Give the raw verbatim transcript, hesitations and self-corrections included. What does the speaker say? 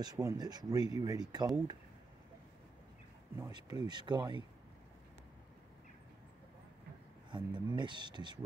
This one that's really, really cold. Nice blue sky, and the mist is